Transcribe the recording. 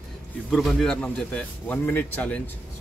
ಇಬ್ಬರು ಬಂದಿದ್ದಾರೆ ನಮ್ಮ ಜೊತೆ. 1 minute challenge.